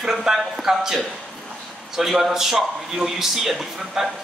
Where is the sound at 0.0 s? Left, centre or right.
Centre.